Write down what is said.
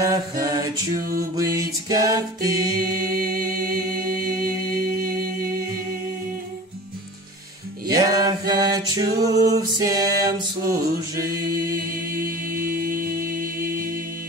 Хочу быть как ты. Я хочу всем служить.